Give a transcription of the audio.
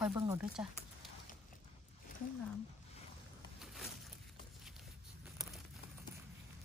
อยเบิ่งเอาเด้อจ้ะ งาม